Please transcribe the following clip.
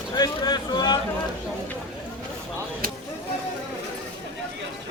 5 liraya soğan.